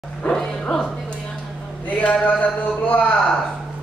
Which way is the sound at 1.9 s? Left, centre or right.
Left.